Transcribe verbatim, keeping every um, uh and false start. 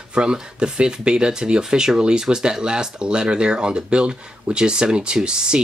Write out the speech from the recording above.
From the fifth beta to the official release was that last letter there on the build, which is seventy-two C.